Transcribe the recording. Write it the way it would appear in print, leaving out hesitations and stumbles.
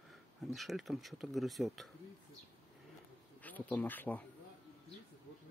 А Мишель там что-то грызет. Что-то нашла.